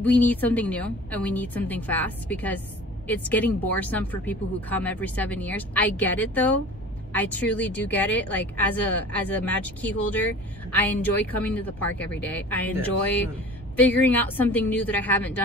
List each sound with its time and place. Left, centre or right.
0.0 s a woman's voice: centre